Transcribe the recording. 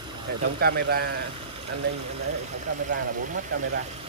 Hệ thống camera an ninh, em thấy hệ thống camera là 4 mắt camera.